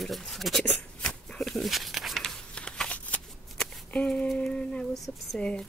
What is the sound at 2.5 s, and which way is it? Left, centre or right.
Shuffling cards, centre.